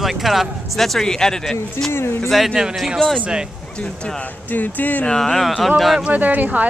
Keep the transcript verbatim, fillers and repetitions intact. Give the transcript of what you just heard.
Like cut off. So that's where you edit it, because I didn't have anything else to say. Uh, no, I don't, I'm done. Well, were, were there any highlights?